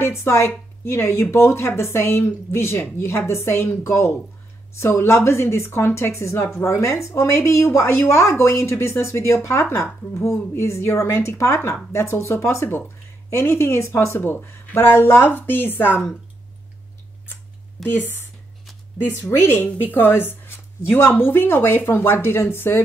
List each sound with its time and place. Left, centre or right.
0.0 s a woman's voice: left
17.8 s a woman's voice: left